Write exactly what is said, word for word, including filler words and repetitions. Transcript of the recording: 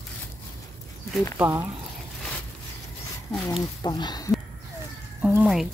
Diba? Ayan pa. Oh my.